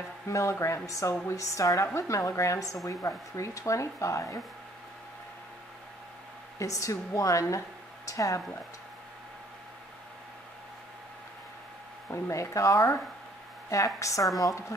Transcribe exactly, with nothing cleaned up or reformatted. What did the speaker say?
Milligrams. So we start out with milligrams, so we write three twenty-five is to one tablet. We make our X, our multiplication.